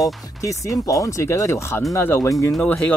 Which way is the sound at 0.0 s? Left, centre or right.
Left.